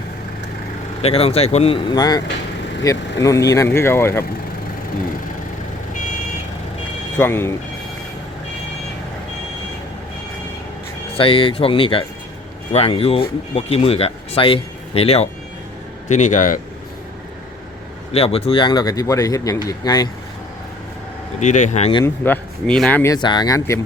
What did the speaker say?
แต่ก็ต้องใช้คนมาเฮ็ดโน่นนี่นั่นคือเก่าครับ ช่วงใส่ช่วงนี้ก็ว่างอยู่บ่กี่มื้อก็ใส่ให้แล้ว ทีนี้ก็แล้วเบิดทุกอย่างแล้วก็สิบ่ได้เฮ็ดหยังอีกไง ดีได้หาเงินวะ มีนาเมษางานเต็ม